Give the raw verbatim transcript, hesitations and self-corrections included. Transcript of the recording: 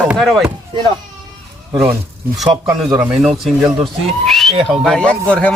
আরে ভাই। রন সব কানুই ধরাম, এনেও সিঙ্গেল ধরছি, এ হাও। ভাই, এক ঘর।